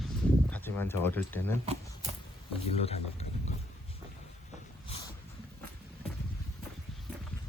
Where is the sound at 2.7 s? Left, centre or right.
Centre.